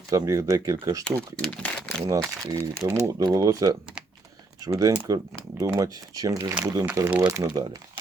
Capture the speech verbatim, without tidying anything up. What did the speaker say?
Там їх декілька штук і у нас, і тому довелося швиденько думати, чим же ж будемо торгувати надалі.